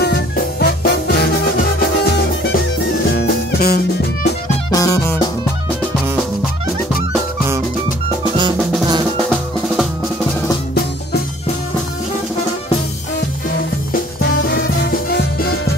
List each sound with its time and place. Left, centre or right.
0.0 s music: left
3.1 s music: left
4.6 s music: centre
13.9 s music: left